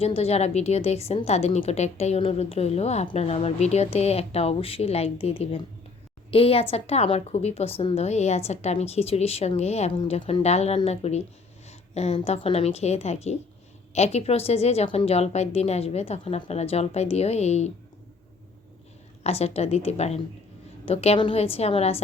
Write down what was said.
পর্যন্ত যারা ভিডিও দেখছেন তাদের নিকটে একটাই অনুরোধ রইল, আপনারা আমার ভিডিওতে একটা অবশ্যই লাইক দিয়ে দিবেন। এই আচারটা আমার খুবই পছন্দ। এই আচারটা আমি খিচুড়ির সঙ্গে এবং যখন ডাল রান্না করি তখন আমি খেয়ে থাকি। একই প্রসেসে যখন জলপাইয়ের দিন আসবে তখন আপনারা জলপাই দিয়েও এই আচারটা দিতে পারেন। তো কেমন হয়েছে আমার আচার?